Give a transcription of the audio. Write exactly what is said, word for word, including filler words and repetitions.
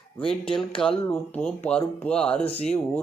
வீட்டில் கல் உப்பு, பருப்பு, அரிசி.